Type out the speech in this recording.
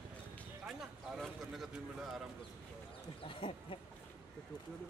आराम करने का दिन मिला, आराम कर सकता हूँ। तो टोपी।